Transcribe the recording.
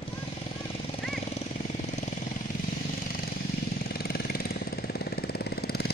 (no speech)